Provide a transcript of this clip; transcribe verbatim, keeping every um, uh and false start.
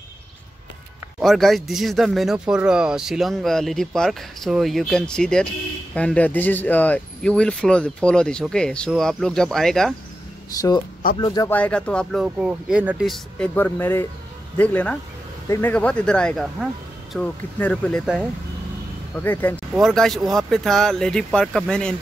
और guys, this is the menu for Shillong Lady Park, so you can see that, and this is you will follow follow this, okay. So आप लोग जब आएगा, सो आप लोग जब आएगा तो आप लोगों को ये नोटिस एक बार मेरे देख लेना, देखने के बाद इधर आएगा। हाँ, सो कितने रुपए लेता है, ओके thanks. और गाइस वहाँ पे था लेडी पार्क का मेन।